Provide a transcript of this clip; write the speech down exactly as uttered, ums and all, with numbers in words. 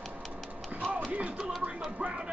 Oh, he is delivering the ground.